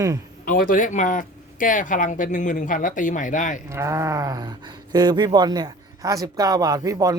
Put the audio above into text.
เอาไอ้ตัวเนี้ยมาแก้พลังเป็น11,000แล้วตีใหม่ได้ คือพี่บอลเนี่ย59 บาท พี่บอล